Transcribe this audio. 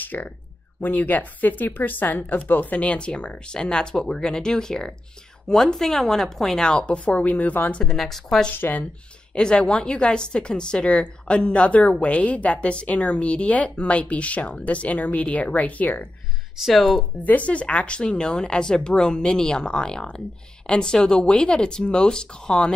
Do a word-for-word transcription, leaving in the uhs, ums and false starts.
When you get fifty percent of both enantiomers, and that's what we're gonna do here. One thing I wanna point out before we move on to the next question is I want you guys to consider another way that this intermediate might be shown, this intermediate right here. So this is actually known as a brominium ion. And so the way that it's most common